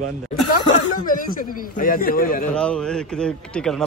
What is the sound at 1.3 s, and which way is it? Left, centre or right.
A man's voice, left.